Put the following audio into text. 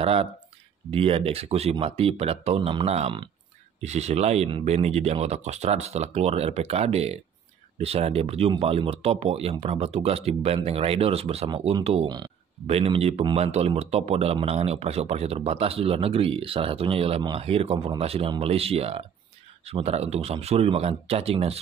Darat, dia dieksekusi mati pada tahun 66. Di sisi lain, Benny jadi anggota Kostrad setelah keluar dari RPKAD. Di sana dia berjumpa Ali Murtopo yang pernah bertugas di Benteng Raiders bersama Untung. Benny menjadi pembantu Ali Murtopo dalam menangani operasi-operasi terbatas di luar negeri. Salah satunya ialah mengakhiri konfrontasi dengan Malaysia. Sementara Untung Samsuri dimakan cacing dan